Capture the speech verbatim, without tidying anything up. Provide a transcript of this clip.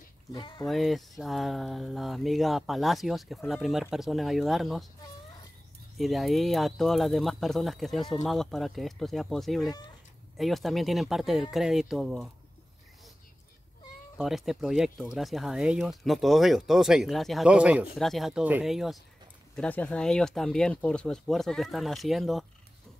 Después a la amiga Palacios, que fue la primera persona en ayudarnos. Y de ahí a todas las demás personas que se han sumado para que esto sea posible. Ellos también tienen parte del crédito por este proyecto, gracias a ellos. No, todos ellos, todos ellos. todos Gracias a todos, ellos. Gracias a todos Sí. ellos. Gracias a ellos también por su esfuerzo que están haciendo.